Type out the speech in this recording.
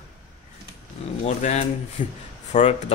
More than for the.